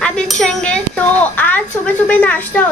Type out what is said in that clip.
अभी छुएंगे। तो आज सुबह सुबह नाश्ता।